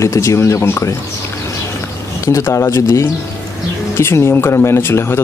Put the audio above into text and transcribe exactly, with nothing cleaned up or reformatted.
জীবনযাপন করে, কিন্তু তারা যদি কিছু নিয়মকানুন মেনে চলে হয়তো।